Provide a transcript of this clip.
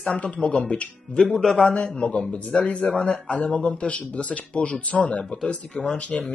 Stamtąd mogą być wybudowane, mogą być zrealizowane, ale mogą też zostać porzucone, bo to jest tylko i wyłącznie